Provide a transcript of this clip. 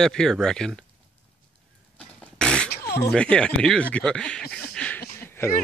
Up here, Brecken. Man, he was going. Had a